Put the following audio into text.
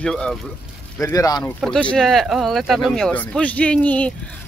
Ve 2 ráno. Protože letadlo mělo zpoždění.